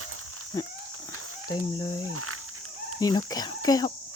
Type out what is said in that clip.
เต็มเลย นี่นกแก้ว นกแก้ว